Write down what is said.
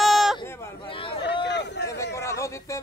Qué barbaridad. Ese corazón sí te